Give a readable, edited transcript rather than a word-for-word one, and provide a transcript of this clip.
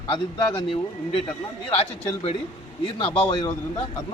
ಅದಿದ್ದಾಗ ನೀವು ಇಮಿಡಿಯೇಟ್ ಅದನ್ನ ನೀರು ಆಚೆ ಚೆಲ್ಲಬೇಡಿ. ನೀರಿನ ಅಭಾವ ಇರೋದ್ರಿಂದ ಅದನ್ನ.